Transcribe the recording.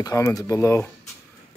The comments below.